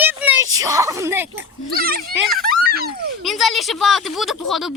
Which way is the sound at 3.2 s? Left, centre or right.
Centre.